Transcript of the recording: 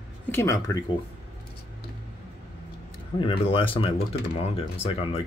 It came out pretty cool. I don't remember the last time I looked at the manga. It was like on like